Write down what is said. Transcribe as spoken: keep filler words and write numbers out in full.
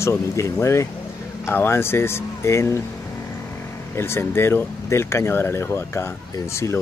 dos mil diecinueve, avances en el sendero del Cañaveralejo acá en Siloé.